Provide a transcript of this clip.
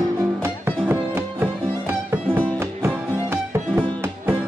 (no speech)